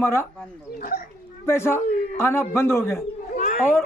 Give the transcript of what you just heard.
हमारा पैसा आना बंद हो गया। और।